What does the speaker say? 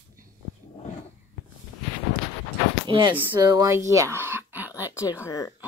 Yeah, so, yeah, that did hurt.